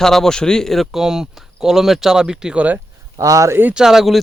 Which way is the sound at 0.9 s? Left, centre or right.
Centre.